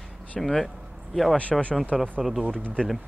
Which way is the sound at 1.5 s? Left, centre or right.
Centre.